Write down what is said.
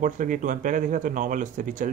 लग रही है, 2 एम्पियर का दिख रहा है, तो नॉर्मल उससे भी चल।